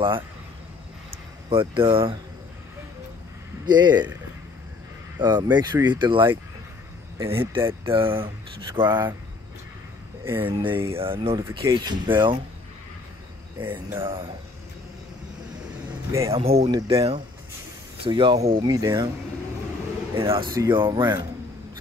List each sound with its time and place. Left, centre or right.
1.1 s vehicle: centre
1.8 s speech: centre
3.6 s speech: centre
5.2 s speech: centre
10.2 s speech: centre
11.0 s speech: centre
13.6 s speech: centre
16.1 s speech: centre
16.4 s speech: right
20.2 s speech: centre